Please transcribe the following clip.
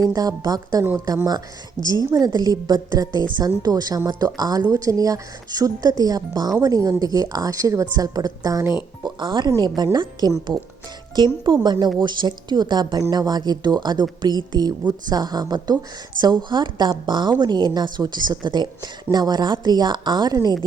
ಭಕ್ತನು ತಮ್ಮ ಜೀವನದಲ್ಲಿ ಭದ್ರತೆ, ಸಂತೋಷ ಮತ್ತು ಆಲೋಚನೆಯ ಶುದ್ಧತೆಯ ಭಾವನೆಯೊಂದಿಗೆ ಆಶೀರ್ವದಿಸಲ್ಪಡುತ್ತಾನೆ. ಆರನೇ ಬಣ್ಣ ಕೆಂಪು. ಕೆಂಪು ಬಣ್ಣವು ಶಕ್ತಿಯುತ ಬಣ್ಣವಾಗಿದ್ದು ಅದು ಪ್ರೀತಿ, ಉತ್ಸಾಹ ಮತ್ತು ಸೌಹಾರ್ದ ಭಾವನೆಯನ್ನು ಸೂಚಿಸುತ್ತದೆ. ನವರಾತ್ರಿಯ ಆರನೇ.